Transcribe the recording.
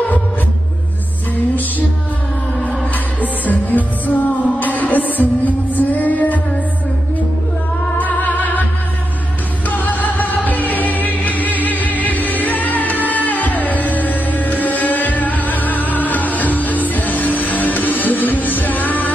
It's a new song, it's a new day, it's a new life.